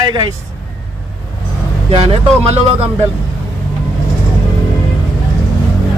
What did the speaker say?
Hi guys. Yan, ito maluwag ang belt.